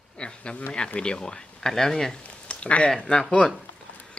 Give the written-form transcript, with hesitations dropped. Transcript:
อ่ะแล้วไม่อัดวิดีโออ่ะ อัดแล้วนี่ไง โอเคน่าพูด